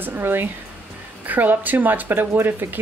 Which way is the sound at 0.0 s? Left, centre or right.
Right.